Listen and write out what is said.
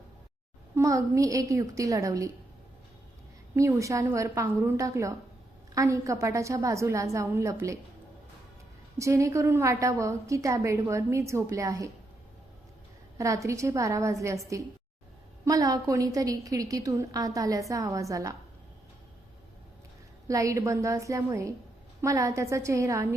मग मी एक युक्ती लढवली. मी उशांवर पांघरून टाकलं आणि कपाटाच्या बाजूला जाऊन लपले, जेणेकरून वाटावं की त्या बेडवर मी झोपले आहे. रात्रीचे 12 वाजले असतील. मला कोणीतरी खिडकीतून आत आल्याचा आवाज आला. लाईट बंद असल्यामुळे मला त्याचा चेहरा.